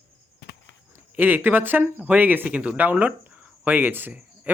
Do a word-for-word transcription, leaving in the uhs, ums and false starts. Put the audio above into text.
এই দেখতে পাচ্ছেন, হয়ে গেছে কিন্তু, ডাউনলোড হয়ে গেছে।